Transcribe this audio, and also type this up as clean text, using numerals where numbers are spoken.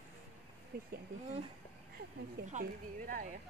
ไปเขียนดิ ไปเขียน ทำดีๆไม่ได้อะ